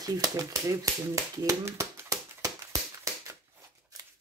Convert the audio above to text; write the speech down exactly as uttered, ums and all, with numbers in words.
Tief der Krebse mitgeben.